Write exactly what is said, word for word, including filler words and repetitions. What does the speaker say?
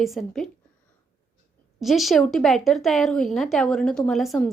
बेसन पीठ. जे शेवटी बॅटर तयार होईल ना त्यावरनं तुम्हाला समजेल.